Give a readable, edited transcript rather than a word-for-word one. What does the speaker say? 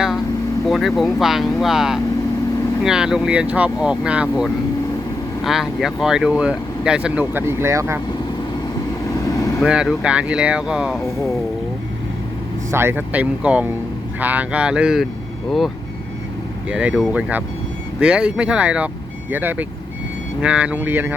บ่นให้ผมฟังว่า งานโรงเรียนชอบออกหน้าฝน อ่ะเดี๋ยวคอยดูได้สนุกกันอีกแล้วครับ เมื่อฤดูกาลที่แล้วก็โอ้โห ใส่ซะเต็มกล่องทางก็ลื่นโอ้ เดี๋ยวได้ดูกันครับเหลืออีกไม่เท่าไหร่หรอก เดี๋ยวได้ไป งานโรงเรียนครับ